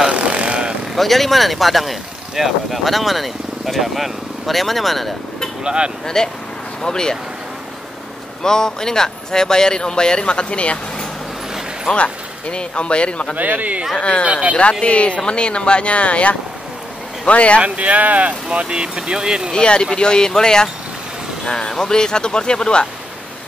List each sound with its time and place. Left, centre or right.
0.1 s vehicle: right
0.9 s speech: centre
5.6 s speech: right
6.0 s speech: centre
8.4 s speech: centre; by 10.8 s left
11.9 s speech: left
13.4 s speech: right
13.9 s speech: left
14.2 s speech: right
14.9 s speech: left
17.6 s speech: right
18.5 s speech: right
19.5 s speech: left